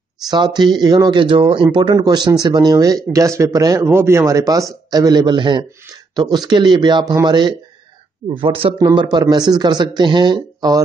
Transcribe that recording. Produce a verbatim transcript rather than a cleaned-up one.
साथ ही इग्नू के जो इम्पोर्टेंट क्वेश्चन से बने हुए गैस पेपर हैं वो भी हमारे पास अवेलेबल हैं। तो उसके लिए भी आप हमारे व्हाट्सएप नंबर पर मैसेज कर सकते हैं और।